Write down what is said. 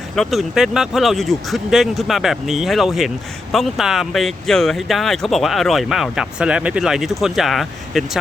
เราตื่นเต้นมากเพราะเราอยู่ๆขึ้นเด้งขึ้นมาแบบนี้ให้เราเห็นต้องตามไปเจอให้ได้เขาบอกว่าอร่อยมากเอาดับซะแล้วไม่เป็นไรนี่ทุกคนจ๋าเห็นชัด